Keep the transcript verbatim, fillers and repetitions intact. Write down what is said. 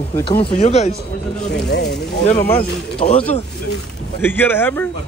They're coming for you guys. Ya nomás. Todo esto. You got a hammer?